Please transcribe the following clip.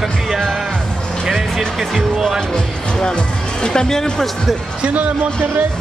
Creo que ya quiere decir que sí hubo algo ahí. Claro. Y también, pues, siendo de Monterrey,